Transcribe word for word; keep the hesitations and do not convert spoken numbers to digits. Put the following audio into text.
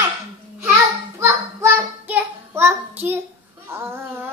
Help, walk, walk, walk, you.